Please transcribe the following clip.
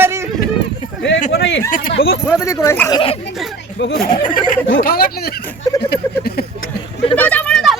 ए, कोण आहे? बघू. कोणाचं लेकरू आहे? बघू. तुझ्यामुळे झालं.